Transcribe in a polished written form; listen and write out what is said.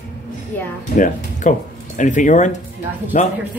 Yeah. Yeah, cool. Anything your end? No, I think you said everything.